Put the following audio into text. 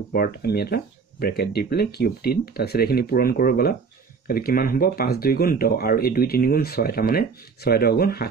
ওপৰত আমি এটা ব্ৰেকেট দি পেলাই কিউব দিম। তাৰপিছত এইখিনি পূৰণ কৰোঁ ব'লা। এইটো কিমান হ'ব? 5 2 গুণ 10 আৰু এই 2 3 গুণ 6, তাৰমানে 6 10 গুণ 60।